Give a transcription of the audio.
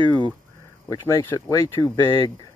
Which makes it way too big.